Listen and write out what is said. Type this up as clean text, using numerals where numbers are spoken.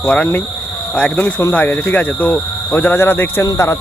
করার নেই, একদমই সন্ধ্যা হয়ে গেছে, ঠিক আছে। তো যারা যারা দেখছেন তারা।